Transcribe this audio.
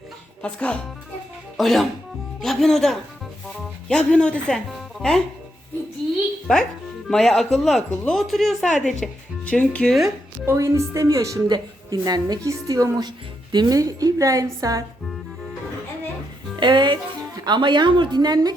Pascal. Oğlum. Yapıyorsun orada. Yapıyorsun orada sen. He? Bak Maya akıllı akıllı oturuyor sadece. Çünkü oyun istemiyor şimdi. Dinlenmek istiyormuş. Değil mi İbrahim Sarp? Evet. Evet. Ama Yağmur dinlenmek